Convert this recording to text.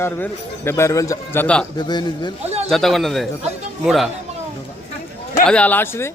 6,000. 76,000 జత. 78,000. జత కొన్నది మూడా? అది ఆ లాస్ట్ది.